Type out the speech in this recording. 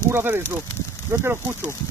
Ocurre hacer eso. No es que lo escucho.